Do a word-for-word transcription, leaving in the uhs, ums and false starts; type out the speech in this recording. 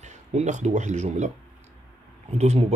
وناخذ واحد الجملة وندوز.